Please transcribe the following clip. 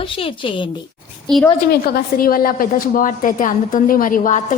Share చేయండి. ఈ రోజు మీకు ఒక స్త్రీ వల్ల పెద్ద శుభవార్త అయితే అందుతుంది. మరి వార్త.